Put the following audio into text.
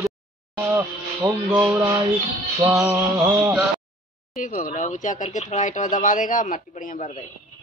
ओम गौराय स्वाहा। ठीक हो गया, ऊंचा करके थोड़ा ईंटवा दबा देगा, मट्टी बढ़िया भर देगा।